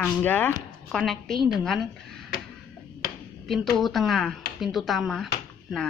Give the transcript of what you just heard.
Tangga connecting dengan pintu tengah, pintu utama. Nah,